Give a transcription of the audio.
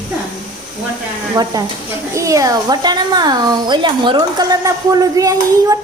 વટાણા. વટાણ, એ વટાણામાં ઓલા મરૂન કલરના ફૂલ ઉગડ્યા ઈ.